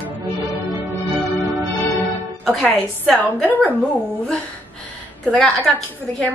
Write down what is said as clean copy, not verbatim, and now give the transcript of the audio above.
Okay, so I'm gonna remove, because I got cute for the camera.